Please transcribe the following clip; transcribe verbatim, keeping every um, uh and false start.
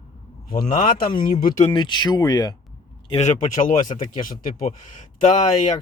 Вона там нібито не чує. І вже почалося таке, що типу, та як.